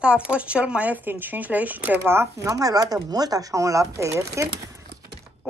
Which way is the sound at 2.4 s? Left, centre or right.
Right.